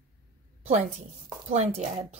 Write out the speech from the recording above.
Plenty, plenty. I had